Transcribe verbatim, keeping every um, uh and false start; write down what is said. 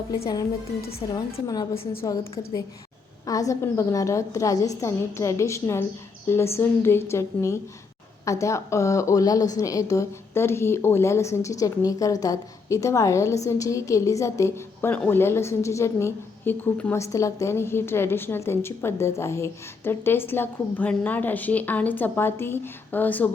आपल्या चॅनलमध्ये तुमचं सर्वांचं मनापासून स्वागत करते. आज आपण बघणार आहोत राजस्थानी ट्रॅडिशनल लसूण चटणी. आता ओला लसूण येतो तर ही ओल्या लसूणची चटणी करतात. इथं वाळल्या लसूणचीही केली जाते, पण ओल्या लसूणची चटणी ही खूप मस्त लागते आणि ही ट्रॅडिशनल त्यांची पद्धत आहे. तर टेस्टला खूप भन्नाट अशी आणि चपाती सोबत.